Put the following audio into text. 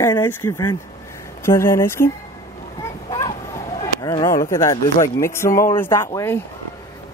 An ice cream, friend. Do you want an ice cream? I don't know. Look at that. There's like mixer motors that way.